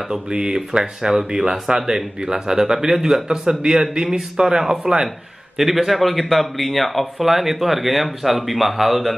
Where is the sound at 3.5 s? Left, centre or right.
Right.